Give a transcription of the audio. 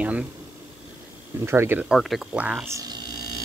And try to get an Arctic Blast.